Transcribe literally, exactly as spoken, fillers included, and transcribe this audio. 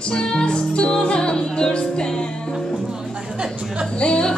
Just don't understand. Live.